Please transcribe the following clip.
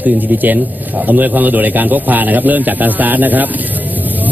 คือ Intelligent อำนวยความสะดวกในการพกพานะครับ เริ่มจากการสตาร์ทนะครับ